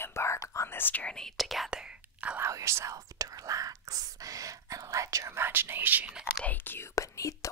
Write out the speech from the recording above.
Embark on this journey together. Allow yourself to relax and let your imagination take you beneath the